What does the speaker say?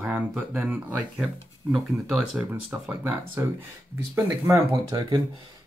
Hand, but then I kept knocking the dice over and stuff like that. So if you spend a command point token,